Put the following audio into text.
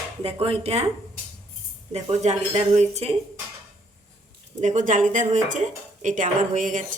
দেখো এটা দেখো জালিদার হয়েছে, দেখো জালিদার হয়েছে, এটা আমার হয়ে গেছে।